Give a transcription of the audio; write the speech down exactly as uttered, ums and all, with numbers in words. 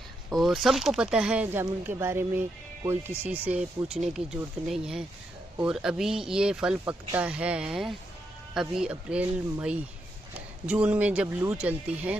और सबको पता है जामुन के बारे में, कोई किसी से पूछने की ज़रूरत नहीं है। और अभी ये फल पकता है अभी अप्रैल मई जून में जब लू चलती है।